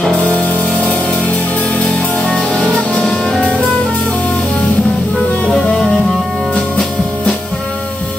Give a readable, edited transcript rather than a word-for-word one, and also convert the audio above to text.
(no speech)